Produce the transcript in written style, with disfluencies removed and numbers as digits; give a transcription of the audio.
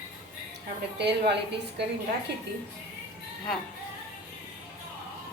આપણે તેલવાળી ડીશ કરીને રાખી હતી. હા.